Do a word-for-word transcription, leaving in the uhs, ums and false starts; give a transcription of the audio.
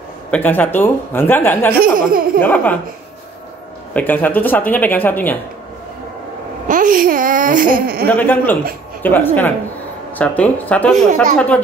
Pegang satu. Enggak, enggak, enggak, enggak apa-apa. Enggak apa-apa. Pegang satu, terus satunya pegang satunya. Oh, udah pegang belum? Coba sekarang. Satu, satu, satu, satu, satu aja.